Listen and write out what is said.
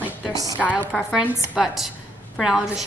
Like their style preference, but for now I'll just